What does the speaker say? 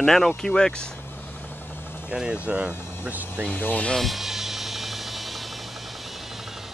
Nano QX. Got his wrist thing going on.